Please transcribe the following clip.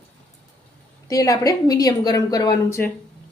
તેલ આપણે મીડિયમ ગરમ કરવાનું છે.